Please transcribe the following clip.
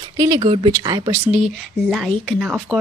really good, which I personally like. Now of course.